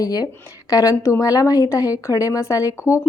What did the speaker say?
आहे, कारण तुम्हाला माहीत आहे खडे मसाले खूप.